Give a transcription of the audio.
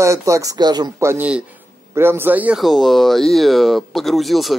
Так скажем, по ней. Прям заехал и погрузился.